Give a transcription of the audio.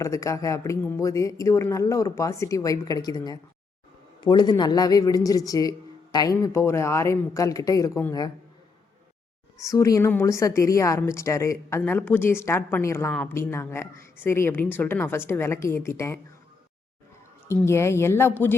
பண்ணுறதுக்காக அப்படிங்கும்போது இது ஒரு நல்ல ஒரு பாசிட்டிவ் வைப் கிடைக்குதுங்க. பொழுது நல்லாவே விடிஞ்சிருச்சு. டைம் இப்போ ஒரு 6:45 கிட்ட இருக்குங்க. சூரியனும் முழுசாக தெரிய ஆரம்பிச்சிட்டாரு. அதனால பூஜையை ஸ்டார்ட் பண்ணிடலாம் அப்படின்னாங்க. சரி அப்படின்னு சொல்லிட்டு நான் ஃபஸ்ட்டு விளக்கு ஏற்றிட்டேன். இங்கே எல்லா பூஜை.